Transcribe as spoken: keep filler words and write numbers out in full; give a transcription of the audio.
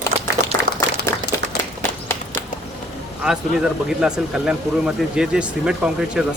आज तुम्ही जर बघितलं असेल, कल्याण पूर्वेमध्ये जे जे सिमेंट कॉन्क्रीटचे.